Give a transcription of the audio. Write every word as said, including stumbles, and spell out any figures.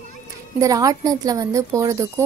இந்த ராட்டினத்தில் வந்து போகிறதுக்கும்.